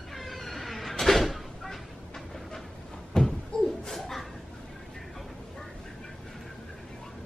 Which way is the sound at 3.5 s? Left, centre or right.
Centre.